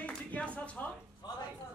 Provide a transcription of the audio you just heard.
जिज्ञासा छ?